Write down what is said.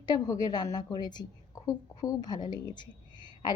ভোগের রান্না করেছি, খুব খুব ভালো লেগেছে। আর।